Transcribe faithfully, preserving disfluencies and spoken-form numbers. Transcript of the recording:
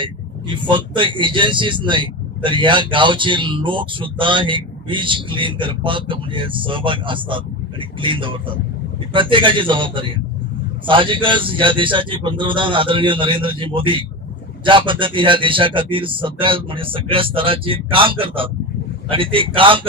की फक्त एजन्सीज नाही तर ह्या गावचे लोक सुद्धा हे बीच क्लीन करपाक म्हणजे सहभाग असतात आणि क्लीन दवरतात. ही प्रत्येकाची जबाबदारी आहे. साहजिकच ह्या देशाचे पंतप्रधान आदरणीय नरेंद्रजी मोदी ज्या पद्धती ह्या देशा खातीर सध्या म्हणजे सगळ्या स्तराचेर काम करतात आणि ते काम.